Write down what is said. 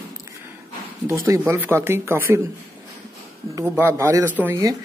दोस्तों ये बल्ब काफ़ी भारी दोस्तों ये।